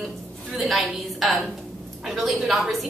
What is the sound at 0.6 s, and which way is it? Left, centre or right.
A woman's voice, centre.